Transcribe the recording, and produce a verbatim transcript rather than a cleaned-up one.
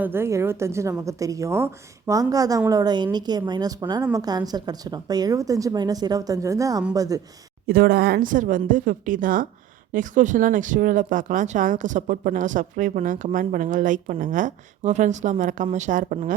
எழுபத்தஞ்சு நமக்கு தெரியும். வாங்காதவங்களோட எண்ணிக்கையை மைனஸ் பண்ணால் நமக்கு ஆன்சர் கிடச்சிடும். இப்போ எழுபத்தஞ்சு மைனஸ் இருபத்தஞ்சு வந்து ஐம்பது. இதோட ஆன்சர் வந்து ஃபிஃப்டி தான். நெக்ஸ்ட் கொஷின்லாம் நெக்ஸ்ட் வீடியோவில் பார்க்கலாம். சேனலுக்கு சப்போர்ட் பண்ணுங்கள், சப்ஸ்கிரைப் பண்ணுங்கள், கமெண்ட் பண்ணுங்கள், லைக் பண்ணுங்கள். உங்கள் ஃப்ரெண்ட்ஸ்லாம் மறக்காமல் ஷேர் பண்ணுங்கள்.